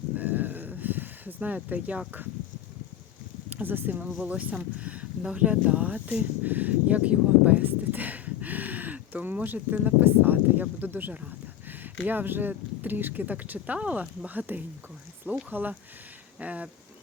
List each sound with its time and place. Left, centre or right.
0.2 s a sound: right
3.5 s speech: right
4.2 s speech: right
14.3 s speech: right